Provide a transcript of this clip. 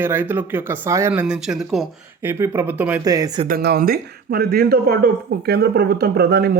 రైతులకు యొక్క సాయాన్ని అందించేందుకు ఏపీ ప్రభుత్వం అయితే సిద్ధంగా ఉంది. మరి దీంతో పాటు కేంద్ర ప్రభుత్వం ప్రధాని.